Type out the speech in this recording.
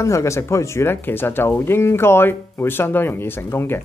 佢嘅食譜去煮呢，其實就應該會相當容易成功嘅。